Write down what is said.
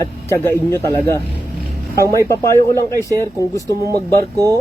At tiyagain nyo talaga. Ang maipapayo ko lang kay sir, kung gusto mong magbarko.